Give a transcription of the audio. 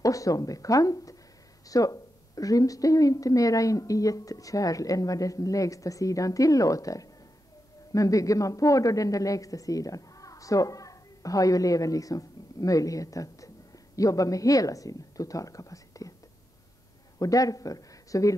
Och som bekant så ryms det ju inte mera in i ett kärl än vad den lägsta sidan tillåter. Men bygger man på då den där lägsta sidan så har ju eleven liksom möjlighet att jobba med hela sin totalkapacitet. Och därför så vill